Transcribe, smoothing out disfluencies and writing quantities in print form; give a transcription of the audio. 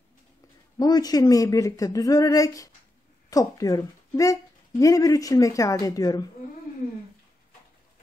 Bu 3 ilmeği birlikte düz örerek topluyorum ve yeni bir 3 ilmek elde ediyorum.